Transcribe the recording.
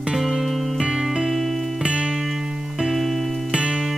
(no speech)